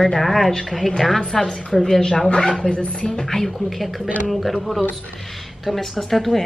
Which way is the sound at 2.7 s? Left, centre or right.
Left.